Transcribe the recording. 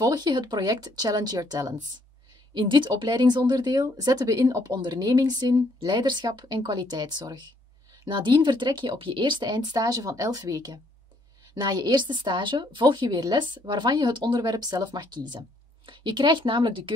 Volg je het project Challenge Your Talents. In dit opleidingsonderdeel zetten we in op ondernemingszin, leiderschap en kwaliteitszorg. Nadien vertrek je op je eerste eindstage van 11 weken. Na je eerste stage volg je weer les waarvan je het onderwerp zelf mag kiezen. Je krijgt namelijk de